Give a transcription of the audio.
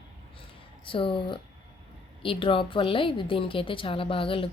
So ఈ drop వల్ల ఇది దీనికైతే చాలా బాగా లుక్.